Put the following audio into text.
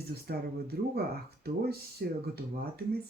До старого друга, а хтось готуватиметься.